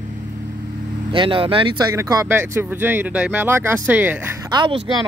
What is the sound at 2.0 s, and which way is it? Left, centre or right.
Speech, right.